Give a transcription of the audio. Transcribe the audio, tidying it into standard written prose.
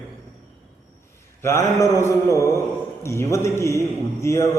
రానున్న రోజుల్లో యువతికి ఉద్యోగ.